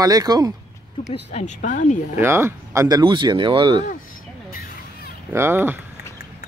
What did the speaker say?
Alaikum. Du bist ein Spanier. Ja, Andalusien, jawohl. Ja.